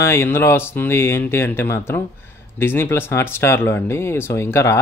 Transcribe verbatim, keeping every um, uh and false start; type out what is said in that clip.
ఎందులో వస్తుంది ఏంటి అంటే మాత్రం Disney plus హాట్స్టార్లో అండి. సో ఇంకా రా.